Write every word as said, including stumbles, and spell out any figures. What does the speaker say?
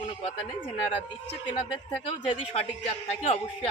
কোনো কথা নেই, যেনারা দিচ্ছে তেনাদের থেকেও যদি সঠিক জাত থাকে অবশ্যই।